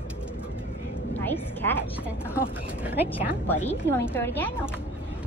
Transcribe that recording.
Nice catch. Oh, good job, buddy. You want me to throw it again? Oh.